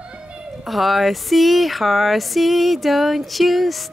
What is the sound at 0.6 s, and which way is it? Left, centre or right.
Speech, centre.